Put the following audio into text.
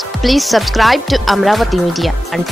please subscribe to Amravati Media and